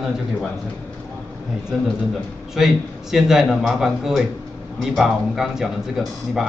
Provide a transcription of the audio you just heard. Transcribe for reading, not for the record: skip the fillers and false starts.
那就可以完成。哎，真的真的。所以现在呢，麻烦各位，你把我们刚刚讲的这个，你把。